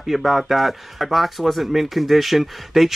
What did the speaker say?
About that. My box wasn't mint condition. They